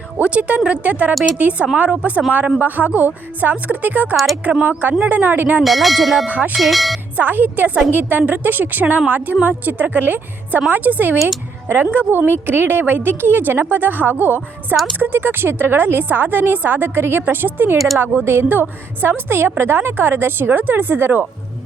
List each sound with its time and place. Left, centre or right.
0.2 s a woman's voice: right
5.6 s bell: centre
6.2 s a woman's voice: right
6.6 s bell: centre
7.2 s a woman's voice: right
17.7 s bell: centre
18.0 s speech: right